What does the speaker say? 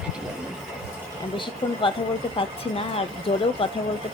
বেশিক্ষণ কথা বলতে পারছি না, আর জোরেও কথা বলতে।